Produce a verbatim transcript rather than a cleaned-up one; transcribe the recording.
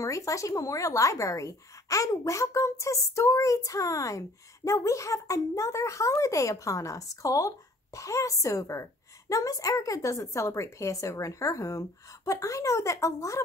Marie Flesche Memorial Library, and welcome to Story Time. Now we have another holiday upon us called Passover. Now Miss Erica doesn't celebrate Passover in her home, but I know that a lot of